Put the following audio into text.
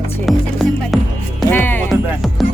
হ্যাঁ।